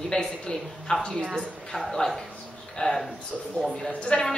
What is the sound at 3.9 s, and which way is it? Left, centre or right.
Speech, left.